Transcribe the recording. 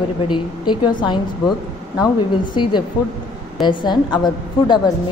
Everybody, take your science book. Now we will see the food lesson. Our food, our